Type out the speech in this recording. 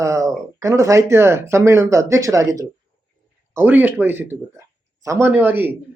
ಕನ್ನಡ ಸಾಹಿತ್ಯ ಸಮ್ಮೇಳನದ ಅಧ್ಯಕ್ಷರಾಗಿದ್ದರು. ಅವರಿಗೆ ಎಷ್ಟು ವಯಸ್ಸಿತ್ತು ಗೊತ್ತಾ? ಸಾಮಾನ್ಯವಾಗಿ.